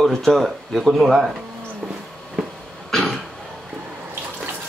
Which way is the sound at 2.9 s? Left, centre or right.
Centre.